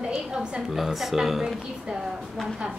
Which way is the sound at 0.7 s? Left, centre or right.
Centre.